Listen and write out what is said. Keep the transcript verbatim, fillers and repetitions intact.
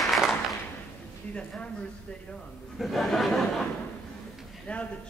See, the hammer stayed on. Now the